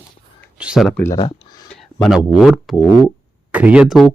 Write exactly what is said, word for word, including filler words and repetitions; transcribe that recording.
చూసారా పిల్లరా, మన ఓర్పు క్రియతో.